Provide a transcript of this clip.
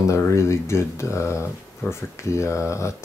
They're really good, perfectly.